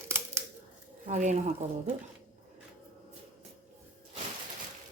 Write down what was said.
ಹಾಗೇನು ಹಾಕೋಬೋದು.